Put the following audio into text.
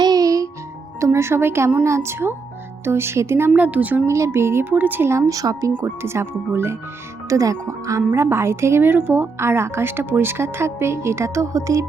এই তোমরা সবাই কেমন আছো? তো সেদিন আমরা দুজন মিলে বেরিয়ে পড়েছিলাম শপিং করতে যাব বলে। তো দেখো, আমরা বাড়ি থেকে বেরোবো আর আকাশটা পরিষ্কার থাকবে, এটা তো হতেই।